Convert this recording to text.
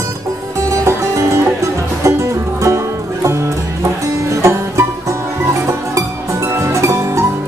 (no speech)